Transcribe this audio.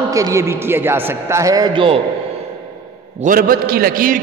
के लिए भी किया जा सकता है जो गुर्बत की लकीर।